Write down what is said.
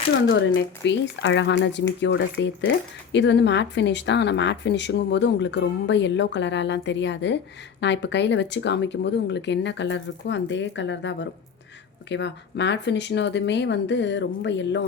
இது வந்து ஒரு நெக் பீஸ், அழகான ஜிமிக்கியோட சேர்த்து. இது வந்து மேட் ஃபினிஷ் தான். ஆனால் மேட் ஃபினிஷுங்கும் போது உங்களுக்கு ரொம்ப எல்லோ கலராலாம் தெரியாது. நான் இப்போ கையில் வச்சு காமிக்கும் போது உங்களுக்கு என்ன கலர் இருக்கோ அதே கலர் தான் வரும். ஓகேவா? மேட் ஃபினிஷ்னதுமே வந்து ரொம்ப எல்லோ.